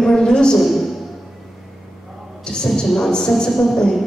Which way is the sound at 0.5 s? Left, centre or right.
Centre.